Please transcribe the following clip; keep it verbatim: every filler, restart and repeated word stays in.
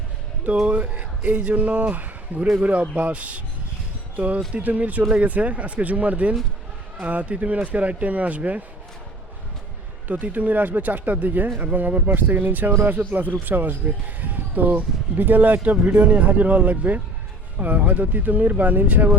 তো এই জন্য ঘুরে ঘুরে অভ্যাস। তো তিতুমির চলে গেছে, আজকে জুমার দিন। তিতুমির আজকে রাইট টাইমে আসবে। তো তিতুমির আসবে চারটার দিকে এবং আবার পাশ থেকে নীলসাগরও আসবে, প্লাস রূপসাও আসবে। তো বিকেলে একটা ভিডিও নিয়ে হাজির হওয়ার লাগবে, হয়তো তিতুমির বা নীলসাগর।